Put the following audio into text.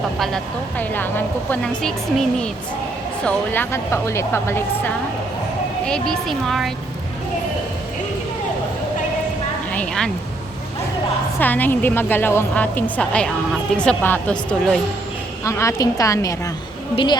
Pa pala to, kailangan ko po ng 6 minutes. So, lakad pa ulit pabalik sa ABC Mart. Ayan. Sana hindi magalaw ang ating sapatos tuloy. Ang ating camera. Bili.